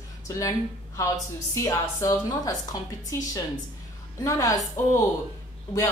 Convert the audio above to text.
To learn how to see ourselves not as competitions, not as, oh, we're